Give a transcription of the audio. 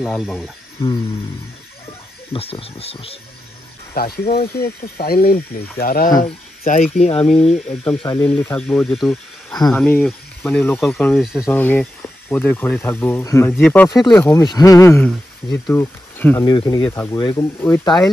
লাল বাংলা। বুঝতে পারছি, বুঝতে পারছি। তাশিগাঁও হচ্ছে একটা সাইলেন্ট প্লেস, যারা চায় কি আমি একদম সাইলেন্টলি থাকবো, যেহেতু আমি মানে লোকাল কমিউনিটির সঙ্গে ওদের ঘরে থাকবো, মানে যে পারফেক্টলি হোম, যেহেতু আমি ওইখানে গিয়ে থাকবো এরকম ওই। তাইলে।